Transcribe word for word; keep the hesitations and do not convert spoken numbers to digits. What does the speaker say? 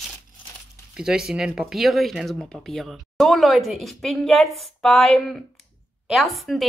Wie soll ich sie nennen? Papiere? Ich nenne sie mal Papiere. So Leute, ich bin jetzt beim ersten